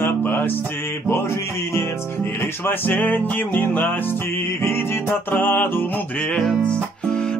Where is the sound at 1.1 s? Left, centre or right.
Left.